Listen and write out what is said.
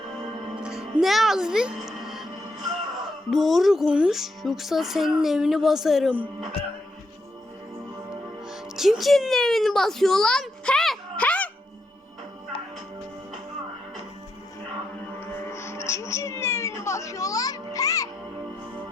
Ne yazdı? Doğru konuş yoksa senin evini basarım. Kim kimin evini basıyor lan? He? He? Kim kimin evini basıyor lan? He?